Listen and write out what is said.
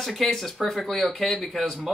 The case, it's perfectly okay because